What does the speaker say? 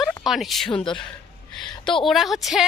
অনেক সুন্দর। তো ওরা হচ্ছে।